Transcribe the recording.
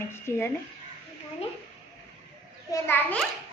কি জানে? কে জানে?